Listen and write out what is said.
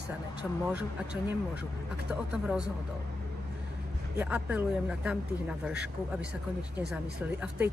Čo môžu a čo nemôžu. A kto o tom rozhodol? Ja apelujem na tamtých na vršku, aby sa konečne zamysleli. A v tej